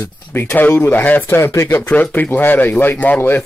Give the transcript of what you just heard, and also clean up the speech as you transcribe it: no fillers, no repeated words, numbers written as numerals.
Be towed with a half-ton pickup truck. People had a late model F.